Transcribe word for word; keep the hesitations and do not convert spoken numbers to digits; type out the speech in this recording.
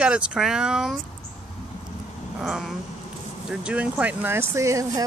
Got its crown. Um, they're doing quite nicely. I have